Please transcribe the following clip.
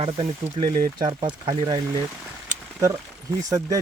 काढताना तुटलेले आहेत, 4-5 खाली राहिलेले आहेत. तर ही सध्या.